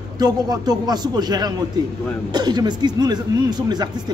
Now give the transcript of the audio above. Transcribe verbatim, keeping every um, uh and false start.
Tokoka su kogérer yango te. Je m'excuse, nous, les- nous, nous sommes les artistes.